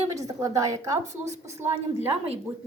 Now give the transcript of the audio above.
Закладає капсулу з посланням для майбутніх.